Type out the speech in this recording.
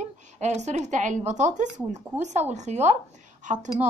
Sorry، بتاع البطاطس والكوسه والخيار حطيناه.